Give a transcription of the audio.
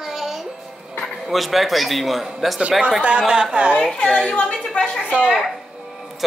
Which backpack do you want? That's the backpack you want? Backpack. Oh, okay. You want me to brush your hair?